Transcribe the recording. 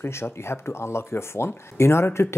Screenshot, you have to unlock your phone. In order to